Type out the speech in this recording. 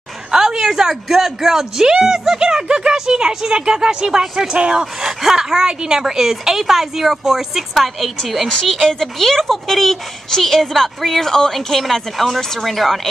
Oh, here's our good girl, Juice. Look at our good girl. She knows she's a good girl. She wags her tail. Her ID number is A5046582, and she is a beautiful pittie. She is about 3 years old and came in as an owner surrender on